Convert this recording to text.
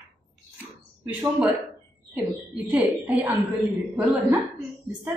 विश्वंभर, हे बघ, इथे काही अंक लिहिले, बरोबर ना? दिसतात?